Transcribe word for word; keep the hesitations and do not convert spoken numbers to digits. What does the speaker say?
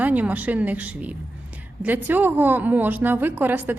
Машинних швів. Для цього можна використати.